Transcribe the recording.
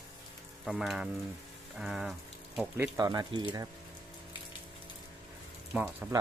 ประมาณ6 ลิตรต่อนาทีนะครับ เหมาะสำหรับ